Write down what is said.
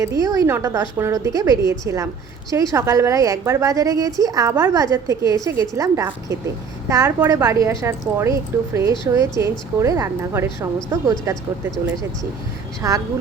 দিয়ে ওই 9টা 10-15-র দিকে বেরিয়েছিলাম। সেই সকালবেলায় একবার বাজারে গেছি, আবার বাজার থেকে এসে গেছিলাম ডাব খেতে। তারপরে বাড়ি আসার পরে একটু ফ্রেশ হয়ে চেঞ্জ করে রান্নাঘরের সমস্ত গোছগাছ করতে চলে এসেছি। শাকগুলো।